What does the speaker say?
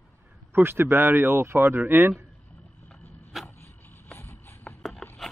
Push the battery a little farther in.